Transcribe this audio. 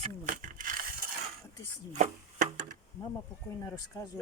Знімай. А ти знімай. Мама покойна розказувала.